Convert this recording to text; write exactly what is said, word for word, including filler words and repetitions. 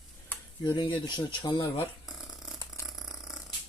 Yörünge dışına çıkanlar var.